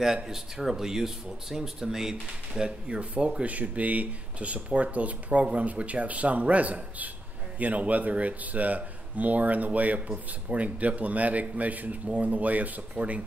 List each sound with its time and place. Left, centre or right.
0.0 s speech: centre
2.9 s speech: right